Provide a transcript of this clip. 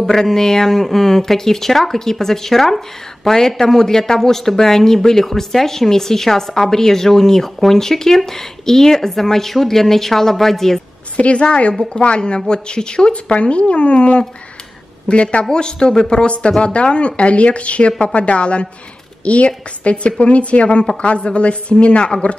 Собранные какие вчера, какие позавчера. Поэтому для того, чтобы они были хрустящими, сейчас обрежу у них кончики и замочу для начала в воде. Срезаю буквально вот чуть-чуть, по минимуму, для того, чтобы просто вода легче попадала. И, кстати, помните, я вам показывала семена огурца.